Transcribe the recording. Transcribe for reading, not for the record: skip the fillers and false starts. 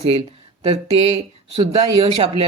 असेल तर ते सुद्धा यश आपल्या.